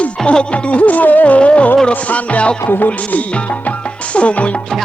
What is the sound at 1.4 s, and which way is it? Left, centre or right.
Speech, left.